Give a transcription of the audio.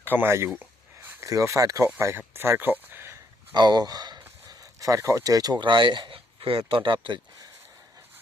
เข้ามาอยู่ ถือว่าฟาดเคราะห์ไปครับฟาดเคราะห์ เอา ฟาดเคราะห์เจอโชคร้ายเพื่อต้อนรับ